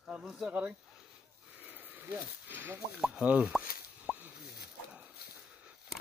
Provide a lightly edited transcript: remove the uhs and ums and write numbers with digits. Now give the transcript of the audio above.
Ha, bunisiga qarang. Hov.